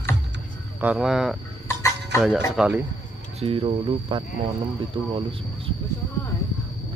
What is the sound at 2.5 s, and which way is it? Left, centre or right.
Speech, centre.